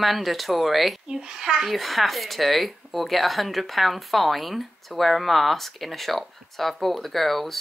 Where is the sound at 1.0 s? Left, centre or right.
Centre.